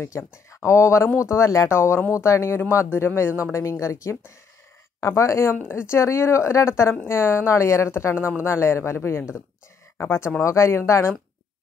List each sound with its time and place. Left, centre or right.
0.0 s a woman's voice: left
1.7 s a woman's voice: left
2.1 s speech: left
2.9 s a woman's voice: left
3.5 s a woman's voice: left